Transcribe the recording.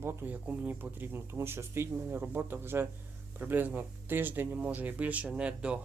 Роботу, яку мені потрібно, тому що стоїть в мене робота вже приблизно тиждень, може і більше, не до.